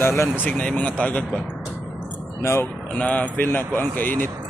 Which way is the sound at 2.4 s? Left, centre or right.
Left.